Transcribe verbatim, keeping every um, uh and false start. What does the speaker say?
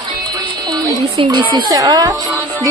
Busy-busy siya, oh.